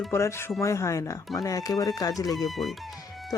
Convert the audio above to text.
পরার সময় হয় না, মানে একেবারে কাজে লেগে পড়ি। তো।